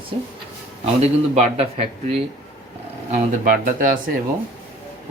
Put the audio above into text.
আমাদের কিন্তু বাড্ডা ফ্যাক্টরি আমাদের বাড্ডাতে আছে এবং।